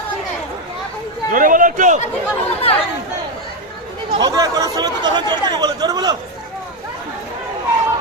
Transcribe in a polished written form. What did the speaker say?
জোরে বলো একটু। ঝগড়া করার সময় তো তখন জোরে জোরে বলো, জোরে বলো।